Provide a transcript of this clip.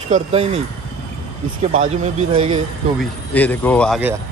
करता ही नहीं, इसके बाजू में भी रह गए तो भी। ये देखो आ गया।